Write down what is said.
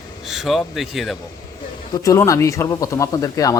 সব দেখিয়ে দেব। তো চলুন, আমি সর্বপ্রথম আপনাদেরকে।